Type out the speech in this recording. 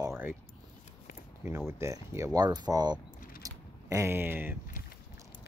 Right? You know, with that, yeah, waterfall. And